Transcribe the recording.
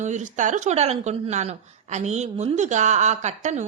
విరుస్తారో చూడాలనుకుంటున్నాను అని ముందుగా ఆ కట్టను.